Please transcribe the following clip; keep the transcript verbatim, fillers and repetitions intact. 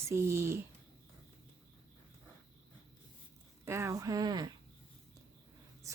สี่ เก้าห้า